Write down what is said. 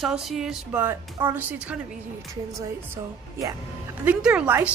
Celsius, but honestly, it's kind of easy to translate, so yeah. I think their life